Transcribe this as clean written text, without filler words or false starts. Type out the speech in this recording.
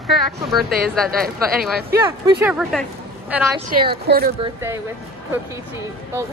Her actual birthday is that day, but anyway. Yeah, we share a birthday. And I share a quarter birthday with Kokichi. Well,